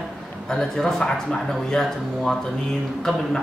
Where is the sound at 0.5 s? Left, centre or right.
Centre.